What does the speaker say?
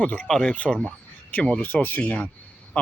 Budur. Arayıp sorma. Kim olursa olsun yani.